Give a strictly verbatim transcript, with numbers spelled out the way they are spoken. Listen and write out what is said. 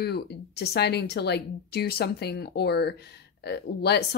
Deciding to like do something or let